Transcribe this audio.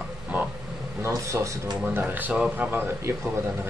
Ma non so se devo mandare sopra, vabbè, io provo ad andare.